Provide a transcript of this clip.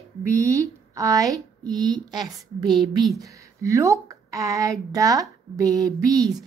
B I E S, babies. Look at the babies.